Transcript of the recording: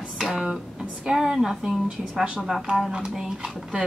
So mascara, nothing too special about that, I don't think. But the